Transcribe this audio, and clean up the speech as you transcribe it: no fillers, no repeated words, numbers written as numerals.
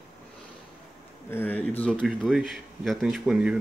E dos outros dois já tem disponível.